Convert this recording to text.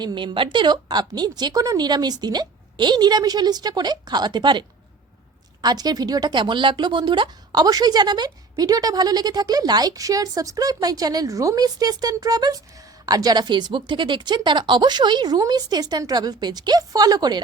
মেম্বারদেরও আপনি যে কোনো নিরামিষ দিনে এই নিরামিষ ইলিশটা করে খাওয়াতে পারেন। আজকের ভিডিওটা কেমন লাগলো বন্ধুরা অবশ্যই জানাবেন। ভিডিওটা ভালো লেগে থাকলে like, share, subscribe my channel Rumi's Taste and Travels. আর যারা ফেসবুক থেকে দেখছেন তারা অবশ্যই রুমিস test and travel পেজকে follow করে।